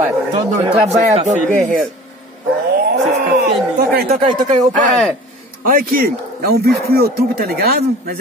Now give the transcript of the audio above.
Todo trabalhador guerreiro. Você fica feliz. Toca aí, toca aí, toca aí. Ô, pai. Olha aqui, é um vídeo pro YouTube, tá ligado? Mas